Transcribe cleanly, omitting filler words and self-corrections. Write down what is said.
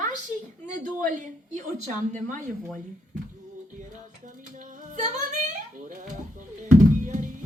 Нашій недолі і очам немає волі. Це вони?